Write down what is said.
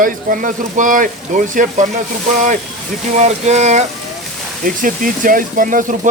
40, 50 रुपये, 250 रुपये, GP mark 130, 40, 50 रुपये.